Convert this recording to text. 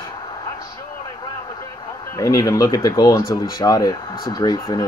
They didn't even look at the goal until he shot it. It's a great finish.